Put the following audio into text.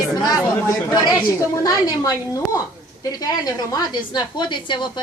Право. До речі, комунальне майно територіальної громади знаходиться в